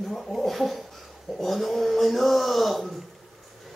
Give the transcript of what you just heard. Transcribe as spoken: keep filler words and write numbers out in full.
Oh, oh, oh non, énorme!